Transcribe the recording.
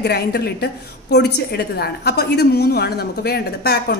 ഗ്രൈൻഡറിലിട്ട് പൊടിച്ച് എടുത്തതാണ്. അപ്പോൾ ഇത് മൂന്നുമാണ് നമുക്ക് വേണ്ടത്. പാക്ക്.